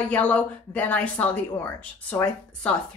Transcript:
yellow, then I saw the orange. So I saw